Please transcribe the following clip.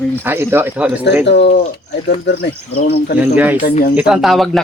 Ah, ito, Ito, Idol Bernie. Marunong ka nito Yan guys. Kanyang Ito ang tawag na.